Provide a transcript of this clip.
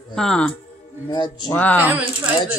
Huh. Magic. Wow. Cameron, try this.